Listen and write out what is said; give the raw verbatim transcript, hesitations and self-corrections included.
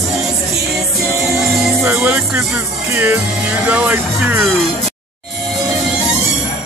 I want a Christmas kiss. You know I do.